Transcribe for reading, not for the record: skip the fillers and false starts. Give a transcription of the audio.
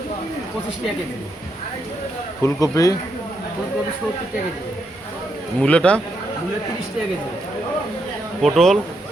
25 টাকা কেজি। ফুলকপি? ফুলকপি 70 টাকা কেজি। মূলাটা? মূলো 30 টাকা কেজি। পটল?